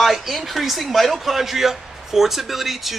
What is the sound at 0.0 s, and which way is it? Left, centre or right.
Speech, centre.